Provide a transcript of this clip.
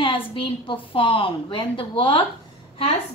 Has been performed. When the work has